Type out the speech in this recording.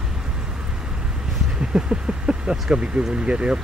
That's going to be good when you get there.